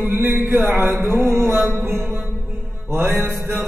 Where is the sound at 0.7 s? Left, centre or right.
Right.